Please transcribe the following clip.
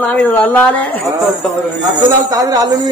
నా మీద చల్లాలే. అత్తదాలు తాగిన అల్లుని.